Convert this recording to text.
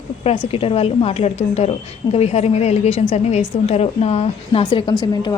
Prosecutor వాళ్ళు మాట్లాడుతూ ఉంటారు. ఇంకా విహారీ మీద ఎలిగేషన్స్ అన్నీ వేస్తూ ఉంటారు. నాసిరకం సిమెంట్.